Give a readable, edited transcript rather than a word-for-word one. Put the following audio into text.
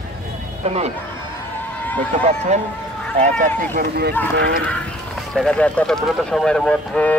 দেখতে পাচ্ছেন চারটি গরু দিয়ে একটি দৌড়। দেখা যাক কত দ্রুত সময়ের মধ্যে।